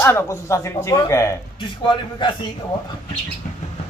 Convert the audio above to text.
Ana kok susah cilik-cilik kae. Diskualifikasi apa?